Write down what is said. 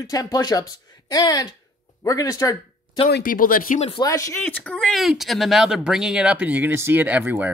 10 push-ups, and we're going to start telling people that human flesh, it's great! And then now they're bringing it up, and you're going to see it everywhere.